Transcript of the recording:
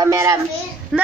Câmera.